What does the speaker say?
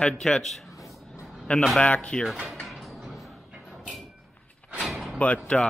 Head catch in the back here. But